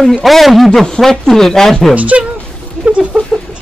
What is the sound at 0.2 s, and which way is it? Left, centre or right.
Speech, centre.